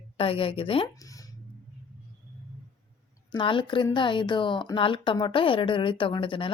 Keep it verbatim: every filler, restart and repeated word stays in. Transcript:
ಆಗಿ ಆಗಿದೆ. ನಾಲ್ಕರಿಂದ ಐದು, ನಾಲ್ಕು ಟೊಮೊಟೊ, ಎರಡು ಈರುಳ್ಳಿ ತೊಗೊಂಡಿದ್ದೀನಲ್ಲ.